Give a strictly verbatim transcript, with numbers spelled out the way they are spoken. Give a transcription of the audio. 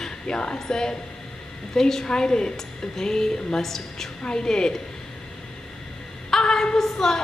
Y'all, I said, they tried it. They must have tried it. I was like,